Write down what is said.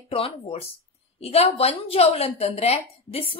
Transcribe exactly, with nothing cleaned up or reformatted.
Electron volts. ಈಗ one joule ಅಂತಂದ್ರೆ this.